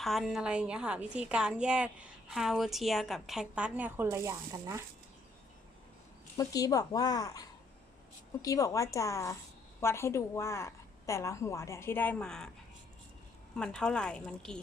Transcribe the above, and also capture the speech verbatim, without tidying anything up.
พันธุ์อะไรอย่างเงี้ยค่ะ วิธีการแยก Haworthia กับแคคตัสเนี่ยคนละอย่างกันนะ เมื่อกี้บอกว่า เมื่อกี้บอกว่าจะวัดให้ดูว่าแต่ละหัวเนี่ยที่ได้มา มันเท่าไหร่ มันกี่